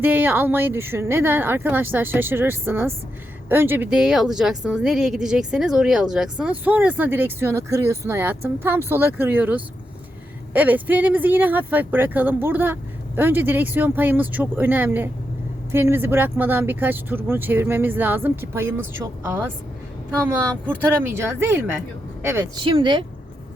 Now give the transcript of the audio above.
D'ye almayı düşün. Neden? Arkadaşlar şaşırırsınız. Önce bir D'ye alacaksınız. Nereye gidecekseniz oraya alacaksınız. Sonrasında direksiyonu kırıyorsun hayatım. Tam sola kırıyoruz. Evet, frenimizi yine hafif hafif bırakalım. Burada önce direksiyon payımız çok önemli. Frenimizi bırakmadan birkaç tur bunu çevirmemiz lazım ki payımız çok az. Tamam, kurtaramayacağız değil mi? Yok. Evet, şimdi.